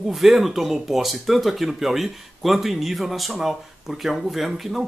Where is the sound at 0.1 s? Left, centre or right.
Centre.